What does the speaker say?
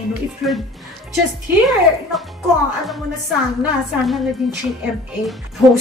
If you're just here, nako, alam mo na sana naging GMA.